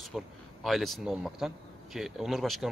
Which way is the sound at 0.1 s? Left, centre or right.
Centre.